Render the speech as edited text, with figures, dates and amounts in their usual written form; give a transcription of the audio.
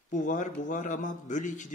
Bu var, bu var ama bölü 2.